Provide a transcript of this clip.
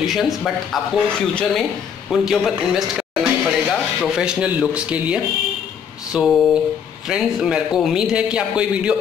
But आपको future में उनके ऊपर इन्वेस्ट करना ही पड़ेगा प्रोफेशनल लुक्स के लिए। सो फ्रेंड्स, मेरे को उम्मीद है कि आपको ये वीडियो।